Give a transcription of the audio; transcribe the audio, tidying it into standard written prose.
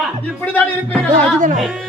இப்படிதான் இருப்பீர்களா?